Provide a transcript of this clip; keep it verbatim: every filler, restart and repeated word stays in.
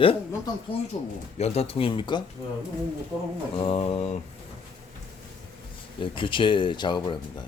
예? 연탄 통이죠 뭐. 연탄통입니까? 네, 이거 뭐, 뭐 따로 보면. 어, 예, 교체 작업을 합니다.